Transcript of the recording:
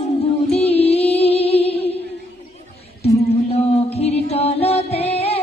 বুলি তুলসীৰ তলতে।